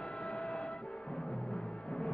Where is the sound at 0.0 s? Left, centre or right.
Centre.